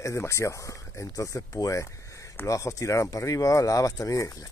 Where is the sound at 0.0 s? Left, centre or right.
Left.